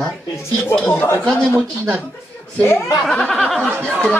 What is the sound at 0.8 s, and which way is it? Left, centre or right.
Speech, left.